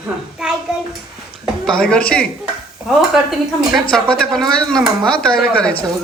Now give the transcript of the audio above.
टायगरची. हो, करते मी, थांब. ते चपात्या बनवायला ना मम्मा, त्यावेळी करायचं.